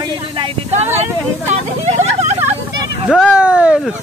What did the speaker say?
जय।